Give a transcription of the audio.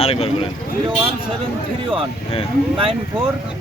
আরেকবার বলেন। 01731 94।